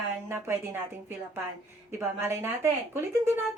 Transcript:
Na pwede nating fill upan. 'Di ba? Malay natin, kulitin din natin.